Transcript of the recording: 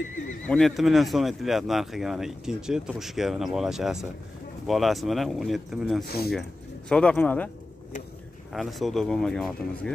17 million so'm aytilyapti narxiga mana ikkinchi tug'ishga mana bolachasi. Bolasi bilan 17 million so'mga. Savdo qilmadi? Hali savdo bo'lmagan otimizga.